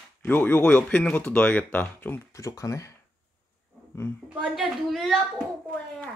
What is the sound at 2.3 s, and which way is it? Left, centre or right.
Speech, left.